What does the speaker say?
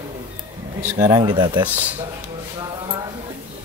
Sekarang kita tes.